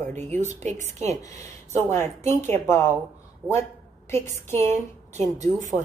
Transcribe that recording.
They use pigskin. So when I think about what pigskin can do for